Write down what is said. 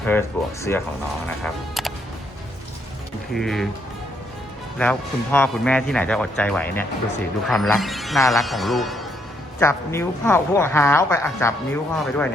เพิร์สบวกเสื้อของน้องนะครับ คือ แล้วคุณพ่อคุณแม่ที่ไหนจะอดใจไหวเนี่ย ดูสิ ดูความรักน่ารักของลูก จับนิ้วพ่อพวกหาวไปอ่ะจับนิ้วพ่อไปด้วย.